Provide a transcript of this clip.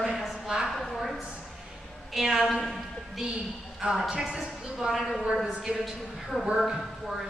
S. Black Awards, and the Texas Bluebonnet Award was given to her work for